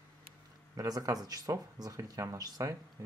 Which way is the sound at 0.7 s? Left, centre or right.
Right.